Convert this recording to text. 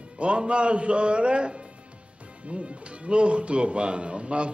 Ondan sonra Nuh tufanı. Ondan